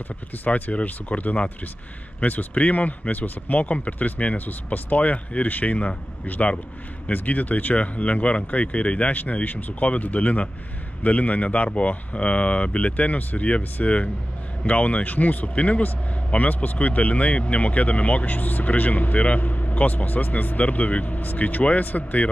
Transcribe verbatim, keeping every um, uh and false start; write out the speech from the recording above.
Ta pati situacija yra ir su koordinatoriais. Mes juos priimam, mes juos apmokom, per tris mėnesius pastoja ir išeina iš darbo. Nes gydytojai čia lengva ranka į kairę, į dešinę, ryšium su covidu dalina, dalina nedarbo uh, biuletenius ir jie visi gauna iš mūsų pinigus, o mes paskui dalinai, nemokėdami mokesčių, susigrąžinam. Tai yra kosmosas, nes darbdaviui skaičiuojasi, tai yra.